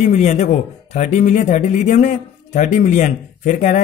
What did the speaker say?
Million, देखो 30 million, 30 लिख दिया हमने, 30 मिलियन। फिर कह रहा है।